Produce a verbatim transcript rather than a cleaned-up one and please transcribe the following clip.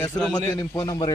ಹೆಸರು ಮತ್ತೆ ನಿಮ್ಮ ಫೋನ್ ನಂಬರ್.